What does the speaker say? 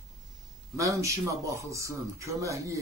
Mənim işimə baxılsın, köməklik.